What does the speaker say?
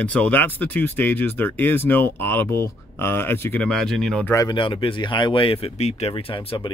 And so that's the two stages. There is no audible. As you can imagine, you know, driving down a busy highway, if it beeped every time somebody